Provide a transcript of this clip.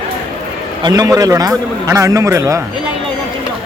ಹಣ್ಣು ಮುರಿ ಅಲ್ವಣ್ಣ? ಅಣ್ಣ, ಹಣ್ಣು ಮುರಿ ಅಲ್ವಾ? ಇಲ್ಲ ಇಲ್ಲ, ಇದೊಂದು ತಿಂಗಳು.